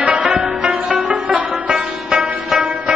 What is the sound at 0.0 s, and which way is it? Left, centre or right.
Music, right.